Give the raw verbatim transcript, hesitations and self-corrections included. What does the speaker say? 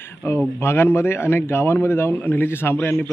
अ, भागांमध्ये, अनेक गावांमध्ये जाऊन निलेशजी सांबरे यांनी.